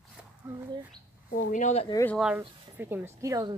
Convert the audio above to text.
Over there. Well, we know that there is a lot of freaking mosquitoes.